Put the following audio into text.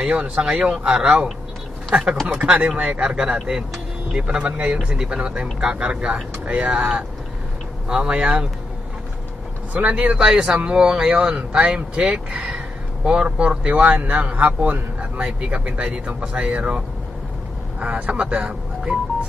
Ngayon, sa ngayong araw. Kung magkano yung may karga natin. Hindi pa naman ngayon kasi hindi pa naman tayo magkakarga. Kaya mamayang. So nandito tayo sa MOA ngayon. Time check, 4:41 ng hapon at may pick upin tayo dito ng pasahero. Saan ba tayo?